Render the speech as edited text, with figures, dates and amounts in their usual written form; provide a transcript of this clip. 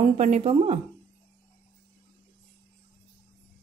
பண்ணிப்போமா?